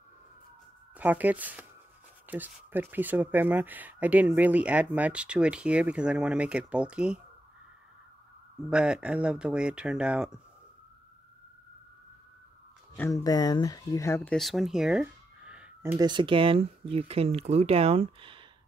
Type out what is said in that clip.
Pockets, just put a piece of ephemera. I didn't really add much to it here because I didn't want to make it bulky, but I love the way it turned out. And then you have this one here, and this again you can glue down.